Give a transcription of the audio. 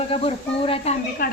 बघा, भरपूर आहेत आंबे काढ.